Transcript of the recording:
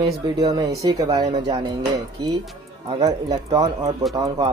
इस वीडियो में इसी के बारे में जानेंगे कि अगर इलेक्ट्रॉन और प्रोटॉन को।